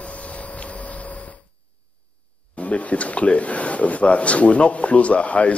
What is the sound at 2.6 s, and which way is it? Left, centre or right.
Speech, left.